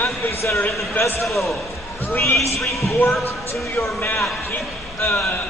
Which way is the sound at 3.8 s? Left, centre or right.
Left.